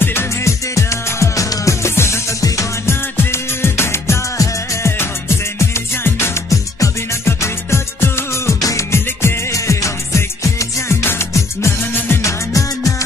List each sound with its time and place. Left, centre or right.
0.0 s music: left
3.2 s music: left
6.5 s music: left
8.5 s music: left
8.9 s music: left
12.2 s music: left